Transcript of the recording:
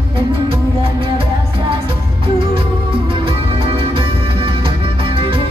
Ternura me abrazas tú.